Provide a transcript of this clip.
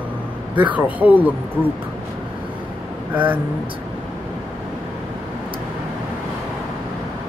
Bikur Cholim group, and